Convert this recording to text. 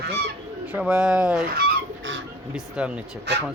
সবাই বিশ্রাম নিচ্ছে। কখন।